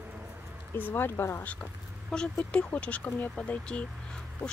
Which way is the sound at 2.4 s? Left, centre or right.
Centre.